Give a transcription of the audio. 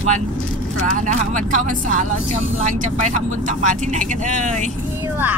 วันพระนะคะวันเข้าพรรษาเรากำลังจะไปทำบุญตักบาตรที่ไหนกันเอ่ย ที่วั